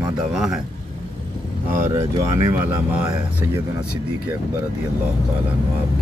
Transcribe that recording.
दवा है और जो आने वाला माह है सैयदना सिद्दीक़ अकबर रज़ी अल्लाह तआला अन्हु।